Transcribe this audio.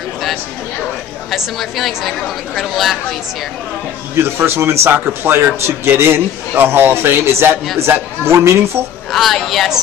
That has similar feelings and a group of incredible athletes here. You're the first women's soccer player to get in the Hall of Fame. Is that more meaningful? Yes.